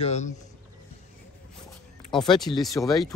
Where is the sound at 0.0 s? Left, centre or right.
Centre.